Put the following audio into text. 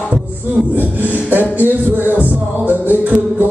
Pursued. And Israel saw that they couldn't go.